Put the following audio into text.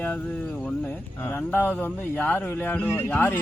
அது ஒன்று. ரெண்டாவது வந்து யார்.